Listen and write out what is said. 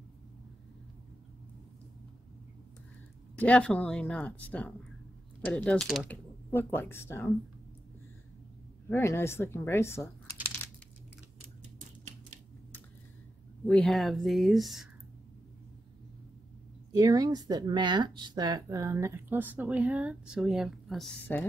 Definitely not stone, but it does look like stone. Very nice looking bracelet. We have these earrings that match that necklace that we had. So we have a set.